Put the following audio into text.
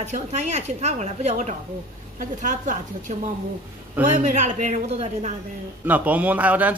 请他人家请他过来，不叫我招呼，他自请保姆，我也没啥的本事，我都在这拿的。那保姆哪要咱？